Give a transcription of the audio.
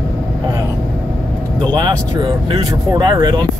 The last news report I read on